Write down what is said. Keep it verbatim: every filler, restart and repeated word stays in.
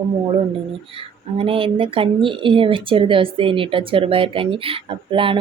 മോളും ഉണ്ടിനി. അങ്ങനെ ഇന്ന് കഞ്ഞി വെച്ചൊരു ദിവസത്തേനി കേട്ടോ, ചെറുപയർ കഞ്ഞി. അപ്പോഴാണ്.